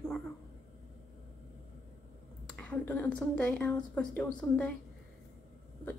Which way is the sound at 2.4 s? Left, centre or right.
Centre.